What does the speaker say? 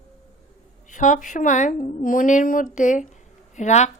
সব সময় মনের মধ্যে রাগ।